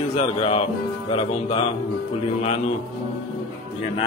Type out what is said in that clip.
Zero Grau. Agora vamos dar um pulinho lá no ginásio.